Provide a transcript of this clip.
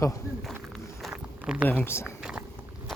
Подивимося.